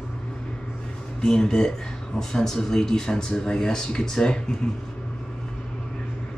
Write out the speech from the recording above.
Being a bit offensively defensive, I guess you could say.